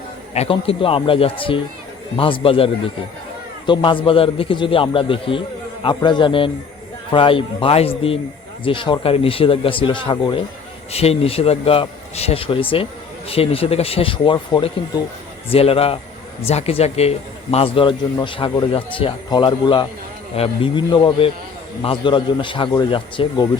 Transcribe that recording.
এখন কিন্তু আমরা যাচ্ছি মাছ বাজারের দিকে। তো মাছ বাজারের দিকে যদি আমরা দেখি, আপনারা জানেন প্রায় 22 দিন যে সরকারি নিষেধাজ্ঞা ছিল সাগরে, সেই নিষেধাজ্ঞা শেষ হয়েছে। সেই নিষেধাজ্ঞা শেষ হওয়ার পরে কিন্তু জেলেরা যাকে যাকে মাছ ধরার জন্য সাগরে যাচ্ছে, ট্রলারগুলা বিভিন্নভাবে মাছ ধরার জন্য সাগরে যাচ্ছে গভীর।